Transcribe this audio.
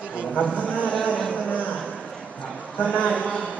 ครับข้างหน้าได้นะข้างหน้า ข้างหน้า